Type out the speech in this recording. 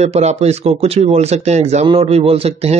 Paper आप इसको कुछ भी बोल सकते हैं, एग्जाम नोट भी बोल सकते हैं।